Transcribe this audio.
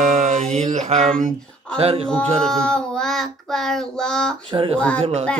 الحمد. شارك أخوك، شارك أخوك. الله أكبر، الله شارك أخوك، يلا.